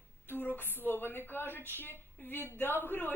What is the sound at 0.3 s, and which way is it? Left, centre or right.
A woman's voice, left.